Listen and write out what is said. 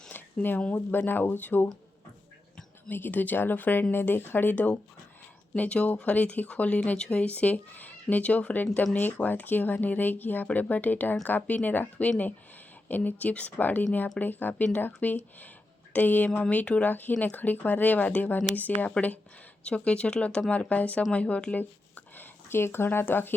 ને હું જ બનાવું છું. મેં કીધું ચાલો ફ્રેન્ડને દેખાડી દઉં. ને જો ફરીથી ખોલીને જોઈશે. ને જો ફ્રેન્ડ, તમને એક વાત કહેવાની રહી ગઈ, આપણે બટેટા કાપીને રાખવીને એની ચિપ્સ પાડીને આપણે કાપીને રાખવી, તે એમાં મીઠું રાખીને ઘડીક વાર રહેવા દેવાની છે આપણે. જોકે જેટલો તમારી પાસે સમય હોય એટલે કે ઘણા તો આખી.